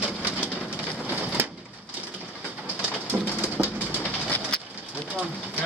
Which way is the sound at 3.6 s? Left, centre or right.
Right.